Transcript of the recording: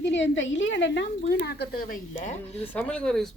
இதில் இந்த இலைகள் எல்லாம் வீணாக்க தேவையில்லை. இது சமையலுக்கு வேறு யூஸ்.